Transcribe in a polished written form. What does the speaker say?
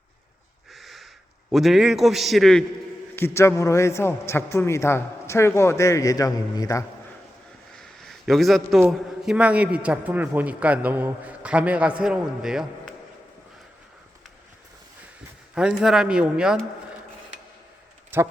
오늘 7시를 기점으로 해서 작품이 다 철거될 예정입니다. 여기서 또 희망의 빛 작품을 보니까 너무 감회가 새로운데요. 한 사람이 오면